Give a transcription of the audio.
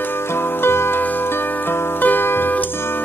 (no speech)